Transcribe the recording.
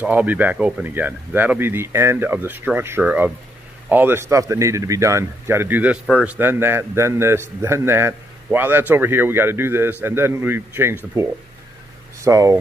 All be back open again. That'll be the end of the structure of all this stuff that needed to be done. Got to do this first, then that, then this, then that. While that's over here, we got to do this, and then we change the pool. So.